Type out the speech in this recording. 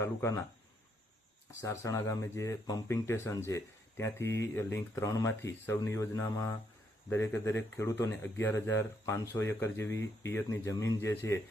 તાલુકાના સારસાણા ગામે જે પમ્પિંગ સ્ટેશન છે ત્યાંથી લિંક 3માંથી સૌની યોજનામાં દરેકે દરેક ખેડૂતોને 11,500 એકર જેવી પિયતની જમીન જે છે.